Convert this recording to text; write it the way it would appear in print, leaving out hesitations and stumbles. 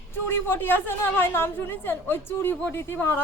চুরি পটি আছে না ভাই, নাম শুনেছেন? ওই চুরি পটিতে ভাড়া।